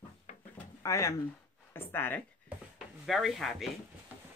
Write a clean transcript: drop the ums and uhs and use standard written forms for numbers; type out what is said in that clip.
I am ecstatic, very happy.